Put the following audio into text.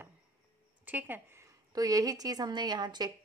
ठीक है, तो यही चीज़ हमने यहाँ चेक।